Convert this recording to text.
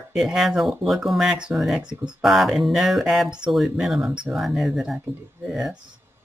It has a local maximum at x equals 5 and no absolute minimum, so I know that I can do this.